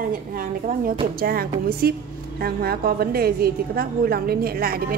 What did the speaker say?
Nhận hàng thì các bác nhớ kiểm tra hàng cùng với ship. Hàng hóa có vấn đề gì thì các bác vui lòng liên hệ lại để bên.